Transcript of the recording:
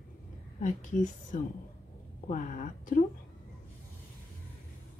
Aqui são 4.